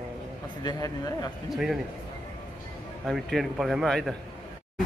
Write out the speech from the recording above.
अस्ति देखाएको थिएँ है, अस्ति। छैन नि, हामी ट्रेनको पर्खाइमा है त।